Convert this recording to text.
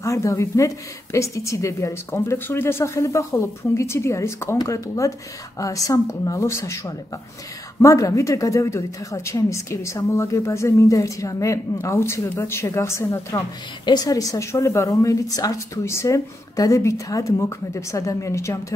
არ დავიბნეთ, პესტიციდები არის კომპლექსური დასახელება, ხოლო ფუნგიციდი არის კონკრეტულად სამკურნალო საშუალება. მაგრამ ვიდრე გადავიდოდით ახლა ჩემი სკივის ამოლაგებაზე, მინდა ერთი რამე აუცილებლად შეგახსენოთ, რომ ეს არის საშუალება, რომელიც არც თუ ისე დადებითად მოქმედებს ადამიანის ჯანმრთელობაზე.